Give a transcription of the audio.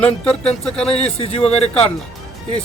नंतर त्यांचं का नाही ECG वगैरे काढला.